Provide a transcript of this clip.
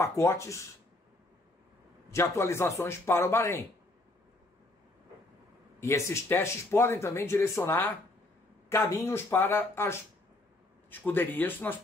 Pacotes de atualizações para o Bahrein. E esses testes podem também direcionar caminhos para as escuderias nas